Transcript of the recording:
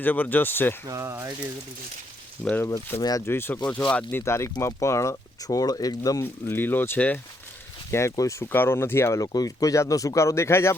જબરજસ્ત છે. હા, આઈડિયા જબરદસ્ત. બરાબર, તમે આ જોઈ શકો છો, આજની તારીખમાં પણ છોડ એકદમ લીલો છે, ક્યાંય કોઈ સુકારો નથી આવેલો. કોઈ કોઈ જાતનો સુકારો દેખાય છે?